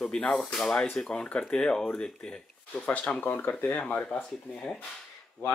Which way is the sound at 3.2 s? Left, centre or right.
Left.